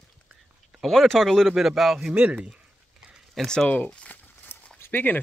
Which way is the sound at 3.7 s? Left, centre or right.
Left.